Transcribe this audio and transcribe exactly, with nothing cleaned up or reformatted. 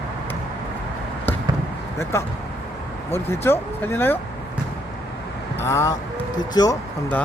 맥각 머리 됐죠? 살리나요? 아, 됐죠? 삼 단.